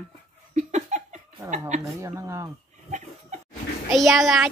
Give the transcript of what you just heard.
Có đậu hũ để cho nó ngon. Bây giờ.